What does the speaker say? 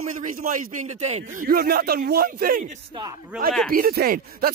Me the reason why he's being detained. You have not done one thing. You need to stop. Relax. I could be detained. That's